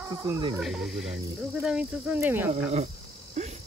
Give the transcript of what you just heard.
包んでみる、ドクダミ。ドクダミ包んでみようか。